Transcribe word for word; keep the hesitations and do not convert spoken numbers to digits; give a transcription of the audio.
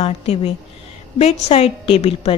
मारते हुए bed side table पर।